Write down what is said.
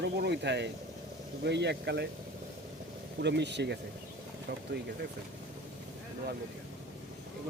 বড় বড়ই থাকে, শুকাইয়া এককালে পুরো মিশে গেছে, শক্ত হয়ে গেছে, দেখছেন লোহার মধ্যে।